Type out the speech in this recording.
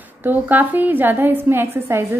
तो काफ़ी ज़्यादा इसमें एक्सरसाइजेज।